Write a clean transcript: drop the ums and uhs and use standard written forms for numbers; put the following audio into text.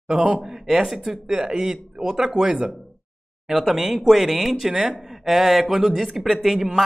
Então, essa e outra coisa, ela também é incoerente, né? Quando diz que pretende